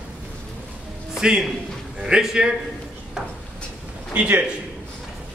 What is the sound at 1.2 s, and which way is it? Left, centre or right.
A man's voice, centre.